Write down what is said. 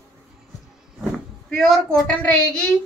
Pure cotton रहेगी।